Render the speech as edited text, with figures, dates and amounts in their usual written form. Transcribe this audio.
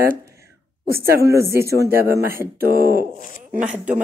واستغلوا الزيتون دابا ما حدو.